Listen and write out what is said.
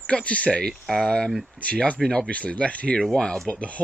Got to say, she has been obviously left here a while, but the